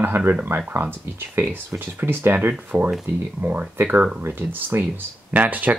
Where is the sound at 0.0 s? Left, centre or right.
Right.